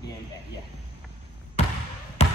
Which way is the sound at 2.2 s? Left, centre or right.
Centre.